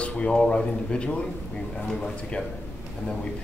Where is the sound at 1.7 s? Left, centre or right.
Centre.